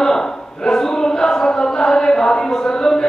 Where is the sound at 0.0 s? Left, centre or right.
Centre.